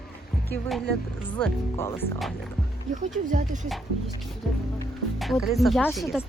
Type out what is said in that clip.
Такий вигляд з колеса огляду. Я хочу взяти щось поїсти туди. От Аліса хоче м'ясо так.